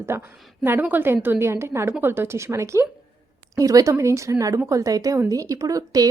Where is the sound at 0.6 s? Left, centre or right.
Right.